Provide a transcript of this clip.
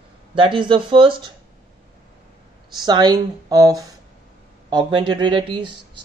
That is the first sign of augmented reality.